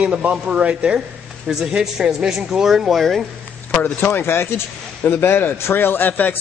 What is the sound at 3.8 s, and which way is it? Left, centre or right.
A man's voice, left.